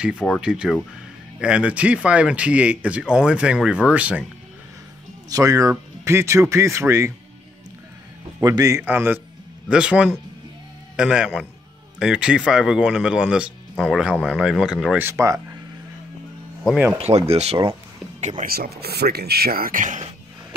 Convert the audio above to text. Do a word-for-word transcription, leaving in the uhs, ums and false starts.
T four, T two, and the T five and T eight is the only thing reversing. So your P two, P three would be on the this one and that one. And your T five would go in the middle on this. Oh, what the hell am I? I'm not even looking at the right spot. Let me unplug this so I don't give myself a freaking shock.